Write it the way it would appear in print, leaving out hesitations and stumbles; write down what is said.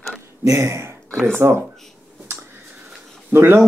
네, 그래서 놀라운